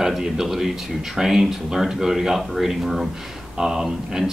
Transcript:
Had the ability to train, to learn to go to the operating room, and